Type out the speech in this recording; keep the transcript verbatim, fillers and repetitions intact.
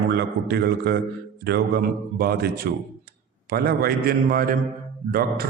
കുട്ടികൾക്ക് രോഗം ബാധിച്ചു. പല വൈദ്യന്മാരും ഡോക്ടർ.